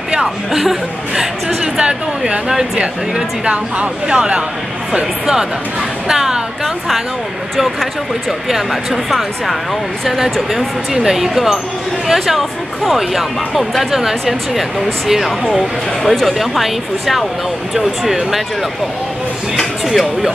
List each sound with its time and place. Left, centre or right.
0.1 s speech: centre
1.8 s speech: centre
19.9 s speech: centre